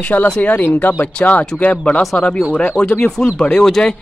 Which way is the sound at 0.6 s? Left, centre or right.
Left.